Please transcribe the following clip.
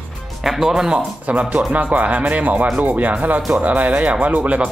แอปโน้ตมันเหมาะสำหรับจดมากกว่าฮะไม่ได้เหมาะวาดรูปอย่างถ้าเราจดอะไรแล้วอยากวาดรูปอะไรประ